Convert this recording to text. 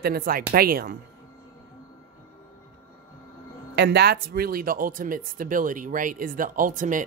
Then it's like, bam. And that's really the ultimate stability, right? Is the ultimate